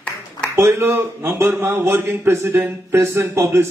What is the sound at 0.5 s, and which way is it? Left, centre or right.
A man's voice, right.